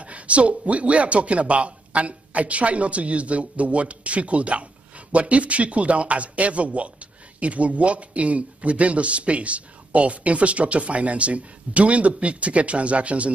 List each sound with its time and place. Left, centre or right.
0.0 s speech: right